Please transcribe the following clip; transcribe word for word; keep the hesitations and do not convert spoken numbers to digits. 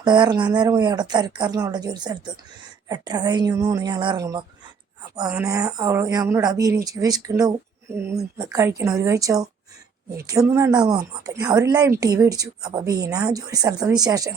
അവിടെ ഇറങ്ങാൻ നേരം പോയി. അവിടെ തിരക്കായിരുന്നു അവിടെ ജോലി സ്ഥലത്ത്. എട്ടര കഴിഞ്ഞു എന്ന് തോന്നുന്നു ഞങ്ങൾ ഇറങ്ങുമ്പോൾ. അപ്പോൾ അങ്ങനെ അവൾ ഞാൻ പറഞ്ഞിടാ ബീനിക്ക് വിശക്കുണ്ടാവും, കഴിക്കണവർ കഴിച്ചോ, എനിക്കൊന്നും വേണ്ടാന്ന് പറഞ്ഞു. അപ്പം ഞാൻ ഒരു ലൈം ടീ മേടിച്ചു. അപ്പോൾ ബീന ജോലി സ്ഥലത്തെ വിശേഷങ്ങൾ.